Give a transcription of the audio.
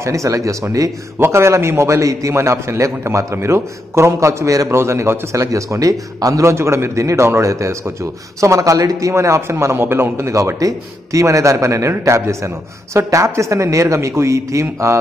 Option select చేసుకోండి. ఒకవేళ మీ మొబైల్లో ఈ థీమ్ అనే ఆప్షన్ లేకుంటే మాత్రం మీరు క్రోమ్ కావచ్చు, వేరే బ్రౌజర్ని కావచ్చు సెలెక్ట్ చేసుకోండి. అందులోంచి కూడా మీరు దీన్ని డౌన్లోడ్ అయితే చేసుకోవచ్చు. సో మనకు ఆల్రెడీ థీమ్ అనే ఆప్షన్ మన మొబైల్లో ఉంటుంది కాబట్టి థీమ్ అనే దానిపైన నేను ట్యాప్ చేశాను. సో ట్యాప్ చేస్తే నేను నేరుగా మీకు ఈ థీమ్